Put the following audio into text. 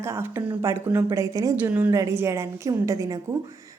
Afternoon పడుకున్నప్పుడు అయితేనే జున్నును ready చేయడానికి ఉంటుంది నాకు.